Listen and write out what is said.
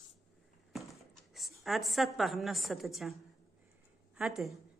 Hadi sat bakayım nasıl satacağım. Hadi.